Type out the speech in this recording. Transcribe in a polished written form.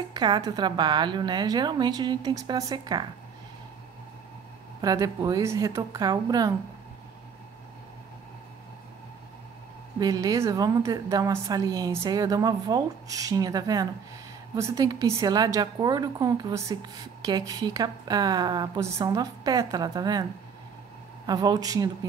Secar teu trabalho, né? Geralmente a gente tem que esperar secar pra depois retocar o branco. Beleza? Vamos dar uma saliência aí, eu dou uma voltinha, tá vendo? Você tem que pincelar de acordo com o que você quer que fique a posição da pétala, tá vendo? A voltinha do